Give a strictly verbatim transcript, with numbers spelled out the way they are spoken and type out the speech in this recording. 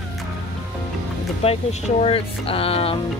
The biker shorts. Um,